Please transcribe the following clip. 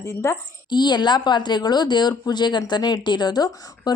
ಈ ಎಲ್ಲ ಪಾತ್ರೆಗಳು ದೇವ್ರ ಪೂಜೆಗಂತಲೇ ಇಟ್ಟಿರೋದು.